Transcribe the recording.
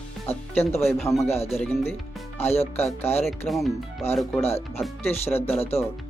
అత్యంత వైభవముగా జరిగింది. ఆ యొక్క కార్యక్రమం వారు కూడా భక్తి శ్రద్ధలతో.